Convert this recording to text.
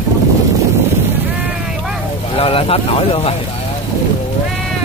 Lên hết nổi luôn rồi.